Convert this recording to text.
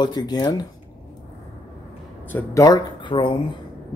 Look again. It's a dark chrome.